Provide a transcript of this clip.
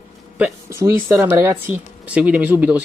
Beh, su Instagram ragazzi, seguitemi subito così.